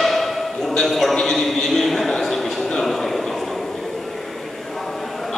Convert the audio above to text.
More than 40 যদি BMI হয়, তাহলে সেই পেশেন্টদের আমরা সাধারণত।